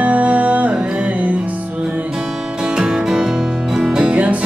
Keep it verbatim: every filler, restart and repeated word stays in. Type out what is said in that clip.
Swing against.